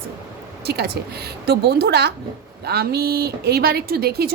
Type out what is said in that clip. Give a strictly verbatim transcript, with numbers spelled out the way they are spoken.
ঠিক আছে। তো বন্ধুরা, আমি এইবার একটু দেখি।